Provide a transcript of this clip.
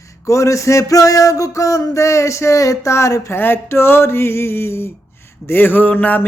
করছে প্রয়োগ কোন দেশে তার ফ্যাক্টরি, দেহ নামে।